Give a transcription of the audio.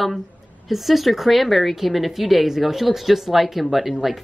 His sister Cranberry came in a few days ago. She looks just like him, but in like